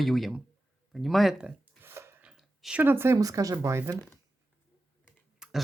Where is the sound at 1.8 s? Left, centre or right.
Right.